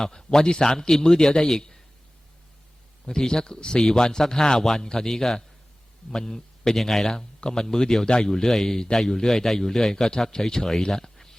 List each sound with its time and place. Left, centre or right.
0.0 s a man's voice: centre
3.1 s a man's voice: centre
10.9 s a sound: centre